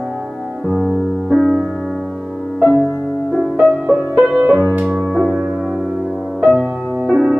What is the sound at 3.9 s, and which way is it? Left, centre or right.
Music, centre.